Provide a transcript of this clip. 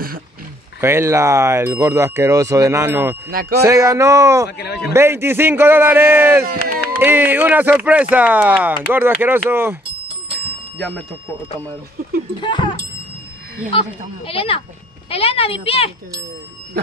Pela, el gordo asqueroso de nano. Se ganó $25 y una sorpresa. Gordo asqueroso. Ya me tocó, camarón. Oh, Elena, Elena, mi pie.